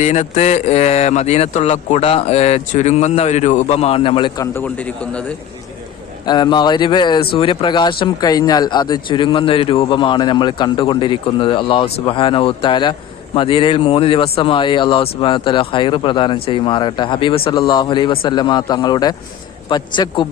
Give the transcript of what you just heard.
മദീനത്തുള്ള കുട ചുരുങ്ങുന്ന ഒരു രൂപമാണ് നമ്മൾ കണ്ടുകൊണ്ടിരിക്കുന്നത്. മഗ്‌രിബ് സൂര്യപ്രകാശം കഴിഞ്ഞാൽ അത് ചുരുങ്ങുന്ന ഒരു രൂപമാണ് നമ്മൾ കണ്ടുകൊണ്ടിരിക്കുന്നത്. അള്ളാഹു സുബ്ഹാനഹു വതആല മദീനയിൽ 3 ദിവസമായി അള്ളാഹു സുബ്ഹാനഹു വതആല ഖൈർ പ്രദാനം ചെയ്യുമാറാകട്ടെ. ഹബീബ് സല്ലല്ലാഹു അലൈഹി വസല്ലമ തങ്ങളുടെ പച്ച.